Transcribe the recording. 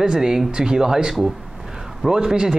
Visiting to Hilo High School. Roach presentation.